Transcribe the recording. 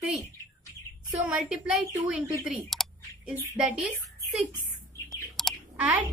3. So multiply 2 into 3, that is 6. Add